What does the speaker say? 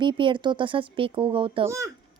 बी पेरतो तसंच पीक उगवतं.